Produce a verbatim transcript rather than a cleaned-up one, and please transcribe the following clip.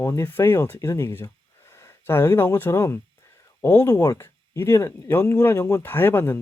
Only failed 이런 얘기죠. 자, 여기 나온 것처럼 all the work, 일이 연구란 연구는 다 해봤는데.